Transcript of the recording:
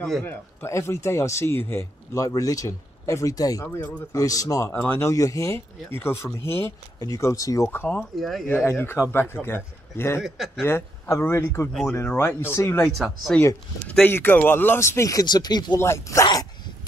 Yeah. But every day I see you here, like religion. Every day. I'm here all the time. You're smart. And I know you're here. Yeah. You go from here and you go to your car. Yeah. And you come back again. Yeah. Have a really good morning, all right? You see you later. See you. There you go. I love speaking to people like that.